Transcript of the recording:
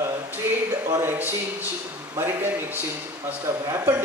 Trade or exchange, maritime exchange must have happened.